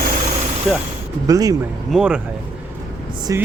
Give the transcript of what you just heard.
Так, блимає, моргає.